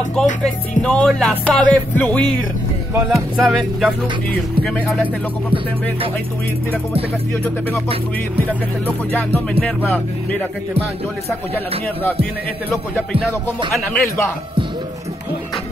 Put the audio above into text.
Compe si no la sabe fluir. No la sabe ya fluir. Que me habla este loco porque te vengo a intuir. Mira cómo este castillo yo te vengo a construir. Mira que este loco ya no me enerva. Mira que este man yo le saco ya la mierda. Viene este loco ya peinado como Ana Melba.